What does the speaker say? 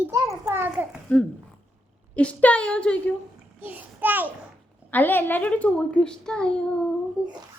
ഇതാണ് പാകം. ഇഷ്ടായോ ചോദിക്കൂ. ഇഷ്ടായി. അല്ല, എല്ലാവരോടും ചോദിക്കൂ, ഇഷ്ടായോ?